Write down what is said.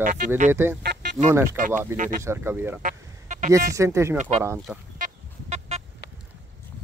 Ragazzi, vedete? Non è scavabile ricerca vera. 10 centesimi a 40.